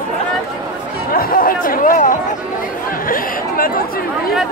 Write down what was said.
Tu vois, je m'attends que tu le dises.